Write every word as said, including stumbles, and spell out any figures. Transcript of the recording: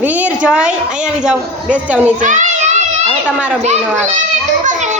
વીર, જય, અહીંયા આવી જાઓ, બેસ જાઓ નીચે. હવે તમારો બેનો વારો.